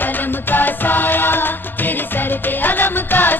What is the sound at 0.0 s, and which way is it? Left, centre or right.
Music, left.